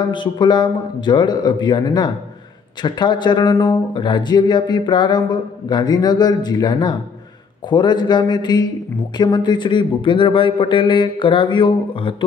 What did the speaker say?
સુફલામ જળ અભિયાનના છઠ્ઠા ચરણનો રાજ્યવ્યાપી પ્રારંભ ગાંધીનગર જિલ્લાના ખોરજ ગામેથી મુખ્યમંત્રી શ્રી ભૂપેન્દ્રભાઈ પટેલે કરાવ્યો હતો.